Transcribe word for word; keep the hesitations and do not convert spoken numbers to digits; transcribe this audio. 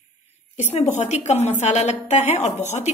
इसमें बहुत ही कम मसाला लगता है और बहुत ही।